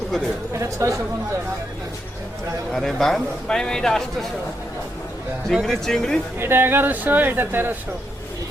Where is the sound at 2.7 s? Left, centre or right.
Centre.